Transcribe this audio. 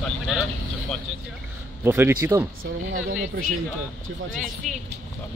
Vă felicităm! Să rămână, doamnă președinte. Ce faceți?